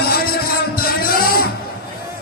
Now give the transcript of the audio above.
ভয় দেখান, তাই না?